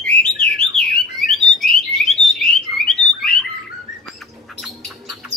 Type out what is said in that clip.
(no speech)